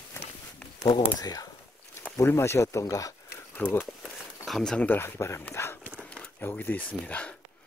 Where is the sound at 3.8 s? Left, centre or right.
Centre.